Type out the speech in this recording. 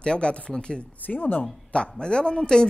Até o gato falando que sim ou não. Tá, mas ela não tem.